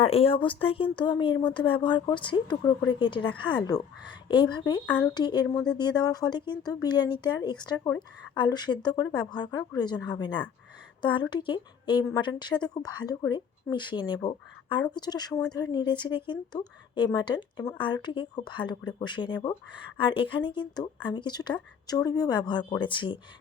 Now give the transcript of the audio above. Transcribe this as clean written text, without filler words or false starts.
আর এই অবস্থায় কিন্তু আমি এর মধ্যে ব্যবহার করছি টুকরো করে কেটে রাখা আলু। এইভাবে আলুটি এর মধ্যে দিয়ে দেওয়ার ফলে কিন্তু বিরিয়ানিতে আর এক্সট্রা করে আলু সেদ্ধ করে ব্যবহার করার প্রয়োজন হবে না। তো আলুটিকে এই মাটনটির সাথে খুব ভালো করে মিশিয়ে নেব। আরও কিছুটা সময় ধরে নেড়ে চেড়ে কিন্তু এই মাটন এবং আলুটিকে খুব ভালো করে কষিয়ে নেব। আর এখানে কিন্তু আমি কিছুটা চর্বিও ব্যবহার করেছি।